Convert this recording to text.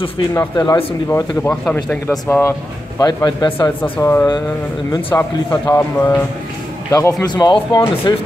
Zufrieden nach der Leistung, die wir heute gebracht haben. Ich denke, das war weit, weit besser, als das wir in Münster abgeliefert haben. Darauf müssen wir aufbauen. Es hilft.